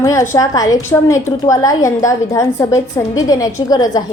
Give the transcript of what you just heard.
अशा कार्यक्षम नेतृत्वाला यंदा विधानसभेत संधी देण्याची गरज आहे.